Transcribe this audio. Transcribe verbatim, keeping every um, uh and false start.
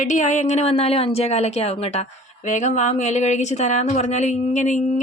റെഡിയായി എങ്ങനെ വന്നാലും അഞ്ചേ കാലൊക്കെ ആവും കേട്ടോ. വേഗം വാ, മേല് കഴുകിച്ച് തരാമെന്ന് പറഞ്ഞാലും ഇങ്ങനെ ഇങ്ങനെ.